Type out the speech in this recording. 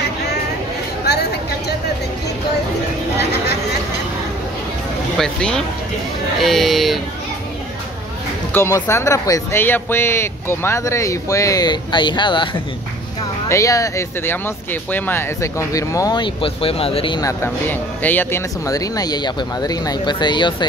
Parecen cachetes de chico. Pues sí. Como Sandra, pues ella fue comadre y fue ahijada. Ella, digamos que se confirmó y pues fue madrina también. Ella tiene su madrina y ella fue madrina y pues ellos se